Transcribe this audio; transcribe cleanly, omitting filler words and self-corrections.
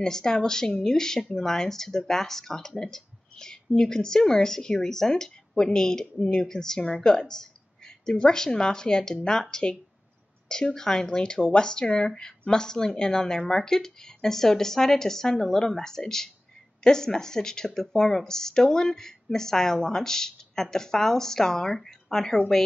And establishing new shipping lines to the vast continent. New consumers, he reasoned, would need new consumer goods. The Russian mafia did not take too kindly to a Westerner muscling in on their market, and so decided to send a little message. This message took the form of a stolen missile launched at the Foul Star on her way.